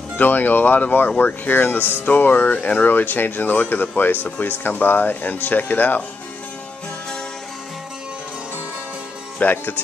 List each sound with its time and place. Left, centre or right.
0.2 s speech: left
9.4 s speech: left